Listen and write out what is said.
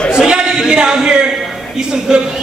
So y'all need to get out here, eat some good.